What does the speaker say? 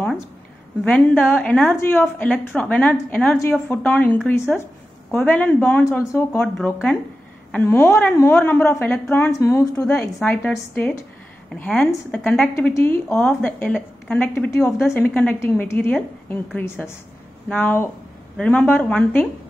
Bonds. When the energy of electron, when energy of photon increases, covalent bonds also got broken and more and more number of electrons moves to the excited state, and hence the conductivity of the semiconducting material increases. Now remember one thing.